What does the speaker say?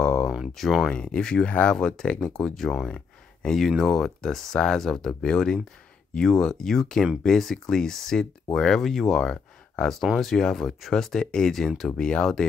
drawing. If you have a technical drawing and you know the size of the building, you can basically sit wherever you are, as long as you have a trusted agent to be out there.